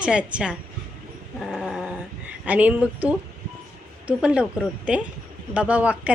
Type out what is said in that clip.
अच्छा. आणि मग तू पण लवकर उठते? बाबा वॉक.